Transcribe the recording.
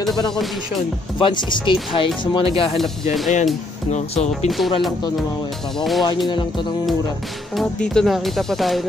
Ano ba ng condition? Vans Skate High sa mga naghahanap dyan. Ayan, no? So, pintura lang to ng mga wepa. Makukuha nyo na lang to ng mura. At dito nakita pa tayo.